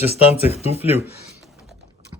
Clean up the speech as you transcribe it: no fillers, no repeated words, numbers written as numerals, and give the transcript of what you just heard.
Стан цих туфлів.